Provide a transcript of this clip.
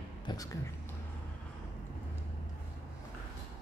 Так скажем.